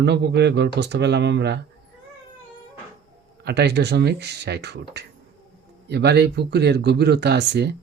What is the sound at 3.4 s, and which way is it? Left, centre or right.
Speech, right.